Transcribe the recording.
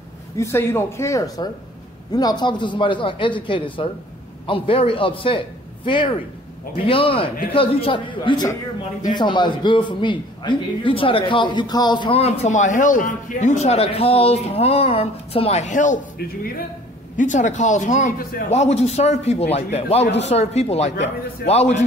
You say you don't care, sir. You're not talking to somebody that's uneducated, sir. I'm very upset. Very. Okay. Beyond. Because you try, you talking about it's good for me. You try to cause harm to my health. You try to cause harm to my health. Did you eat it? You try to cause harm. Why would you serve people like that? Why would you serve people like that? Why would you?